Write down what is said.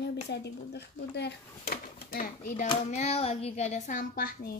Bisa diputar-putar. Nah, di dalamnya lagi gak ada sampah nih.